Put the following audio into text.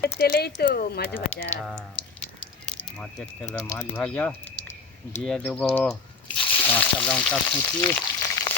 তেলেই তো মাছ ভাজা। হ্যাঁ, মাছের তেলে মাছ ভাজা। দিয়ে দেবো কাঁচা লঙ্কা কুচি।